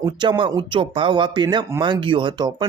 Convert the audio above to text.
ઊંચામાં ઊંચો ભાવ આપીને માંગ્યો હતો. પણ.